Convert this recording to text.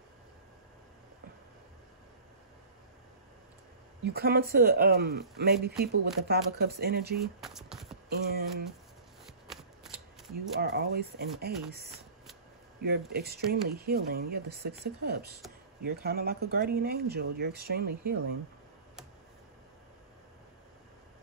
You come into maybe people with the Five of Cups energy, and you are always an ace. You're extremely healing. You're the Six of Cups. You're kind of like a guardian angel. You're extremely healing.